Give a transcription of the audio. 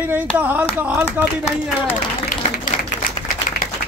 नहीं था, हाल का हाल का भी नहीं है।